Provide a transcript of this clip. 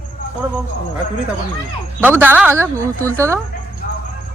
বাবু দাঁড়াও, আগে তুলতে দাও।